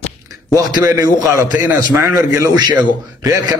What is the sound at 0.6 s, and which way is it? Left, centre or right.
A man's voice, centre.